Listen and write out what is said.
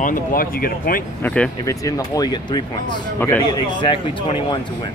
On the block, you get a point. Okay. If it's in the hole, you get 3 points. You got to get exactly 21 to win.